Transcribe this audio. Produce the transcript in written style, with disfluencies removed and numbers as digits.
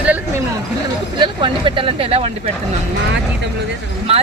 పిల్లలకు వండి పెట్టాలంటే ఎలా వండి పెడుతున్నాము? మా జీతంలోనే. మా.